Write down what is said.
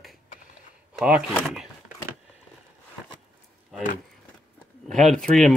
Hockey. I had three in